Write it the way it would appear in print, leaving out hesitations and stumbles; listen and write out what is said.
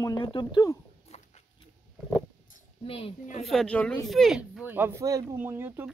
Moun YouTube tou. Men. Ou fè djòl wifi. W ap voye l pou moun YouTube.